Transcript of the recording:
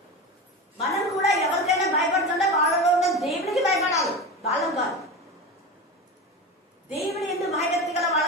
మనం కూడా ఎవరికైనా భయపడుతుంటే వాళ్ళలో ఉన్న దేవునికి భయపడాలి, వాళ్ళం కాదు. దేవుని ఎందుకు భయభక్తి గల వాళ్ళ.